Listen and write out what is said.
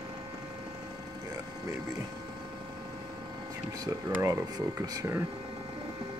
Yeah, maybe. Let's reset our autofocus here.